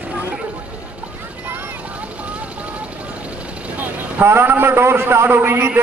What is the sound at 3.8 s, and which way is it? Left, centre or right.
Vehicle, right.